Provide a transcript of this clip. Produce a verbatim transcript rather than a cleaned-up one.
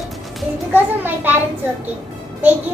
It's because of my parents working. They give.